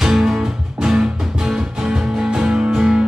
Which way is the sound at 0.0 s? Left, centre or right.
Centre.